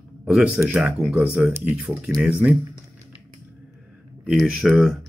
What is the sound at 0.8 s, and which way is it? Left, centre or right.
Speech, centre.